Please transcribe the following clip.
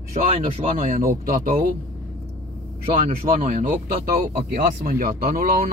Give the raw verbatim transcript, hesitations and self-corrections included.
Sajnos van olyan oktató, sajnos van olyan oktató, aki azt mondja a tanulónak,